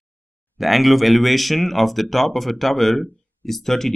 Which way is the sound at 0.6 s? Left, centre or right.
Centre.